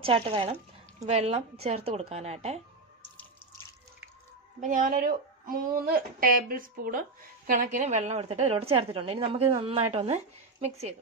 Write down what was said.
ചാട്ട് വേണം വെള്ളം ചേർത്ത് കൊടുക്കാനായിട്ട്. അപ്പം ഞാനൊരു 3 ടേബിൾ സ്പൂണ് കണക്കിന് വെള്ളം എടുത്തിട്ട് ഇതിലോട്ട് ചേർത്തിട്ടുണ്ട്. ഇനി നമുക്കിത് നന്നായിട്ടൊന്ന് മിക്സ് ചെയ്തു.